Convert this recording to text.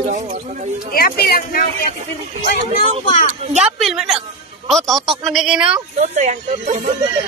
Iapil lang na, iapil. Ay, ang naong pa. Giapil man na. Oh, totok na giginaw. Toto yan, toto.